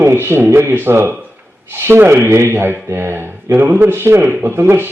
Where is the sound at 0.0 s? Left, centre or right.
Right.